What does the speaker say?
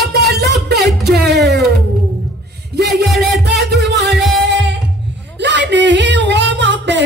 Ọmọ ológbòjò yẹyẹrẹ tó bí wọn rè lónìí wọ́n mọ̀ pé.